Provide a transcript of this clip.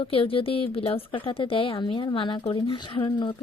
কেউ যদি ব্লাউজ কাটাতে দেয় আমি আর মানা করি না, কারণ নতুন।